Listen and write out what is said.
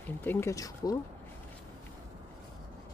당겨주고.